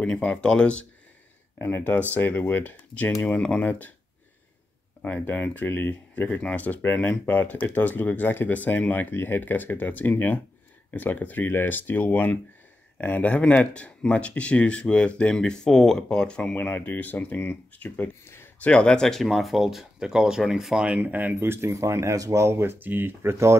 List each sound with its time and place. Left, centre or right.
0.0 s speech: centre
1.6 s speech: left
5.0 s speech: left
16.5 s speech: left
18.2 s a sound: left
18.6 s speech: centre
21.0 s speech: right